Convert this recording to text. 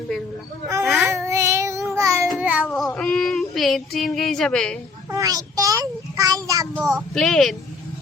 বের হলাম। হ্যাঁ, ট্রেন গাড়ি যাবে, প্লেন।